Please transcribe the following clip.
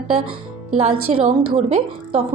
একটা লালচে রং ধরবে, তখন।